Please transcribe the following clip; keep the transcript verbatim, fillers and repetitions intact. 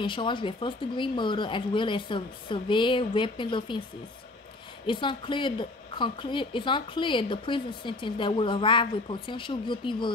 Charged with first-degree murder as well as severe weapons offenses. It's unclear the, it's unclear the prison sentence that will arrive with potential guilty verdict.